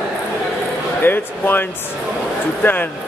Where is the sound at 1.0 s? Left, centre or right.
Left.